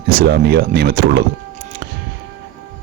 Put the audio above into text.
ഇസ്ലാമിക നിയമത്തിലുള്ളത്.